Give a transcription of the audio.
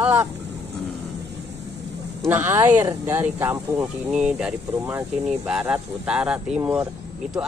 Nah, air dari kampung sini, dari perumahan sini, barat, utara, timur, itu.